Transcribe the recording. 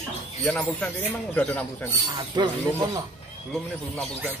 Iya 60 cm ini emang udah ada 60 cm. Ada belum lah. Belum, ini belum 60 cm.